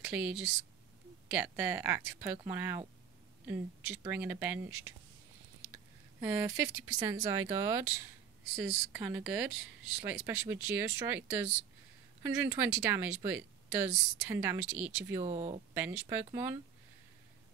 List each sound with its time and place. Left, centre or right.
0.0 s speech: centre
6.2 s speech: centre
15.2 s speech: right
15.7 s speech: centre